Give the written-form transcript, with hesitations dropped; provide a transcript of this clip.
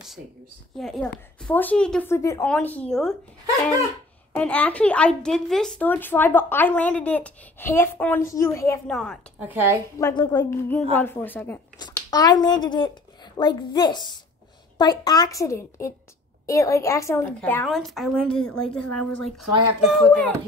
Fingers. Yeah. First you need to flip it on here, and actually I did this third try, but I landed it half on here, half not. Okay. Like, look, like you got it for a second. I landed it like this by accident. It like accidentally balanced. I landed it like this, and I was like, So I have to flip it up.